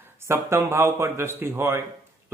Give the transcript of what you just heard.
સપ્તમ ભાવ પર દ્રષ્ટિ હોય.